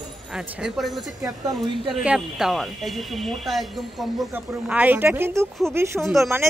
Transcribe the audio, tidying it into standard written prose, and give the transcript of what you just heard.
আচ্ছা, এরপর এগুলো হচ্ছে ক্যাপতাল উইন্টারের ক্যাপতাল, এই যে একটু মোটা একদম কম্বল কাপড়ের মধ্যে। আর এটা কিন্তু খুবই সুন্দর, মানে।